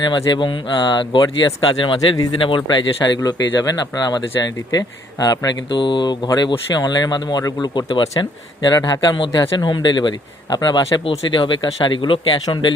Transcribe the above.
মাঝে এবং গর্জিয়াস কাজের মাঝে রিজনেবল প্রাইজে শাড়িগুলো পেয়ে যাবেন আপনারা আমাদের চ্যানেলটিতে। আর আপনারা কিন্তু ঘরে বসে অনলাইনের মাধ্যমে অর্ডারগুলো করতে পারছেন। যারা ঢাকার মধ্যে আছেন, হোম ডেলিভারি, আপনার বাসায় পৌঁছে দেওয়া হবে শাড়িগুলো, ক্যাশ অন।